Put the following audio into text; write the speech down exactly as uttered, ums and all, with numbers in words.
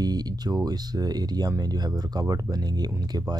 जो इस एरिया में जो है वो रुकावट बनेंगे उनके बारे।